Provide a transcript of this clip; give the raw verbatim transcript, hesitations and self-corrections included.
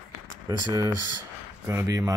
This is gonna be my